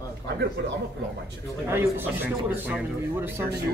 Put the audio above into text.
I'm gonna put all my chips in. You still would have summoned. You would have summoned. You.